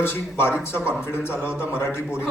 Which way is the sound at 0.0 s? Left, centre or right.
Left.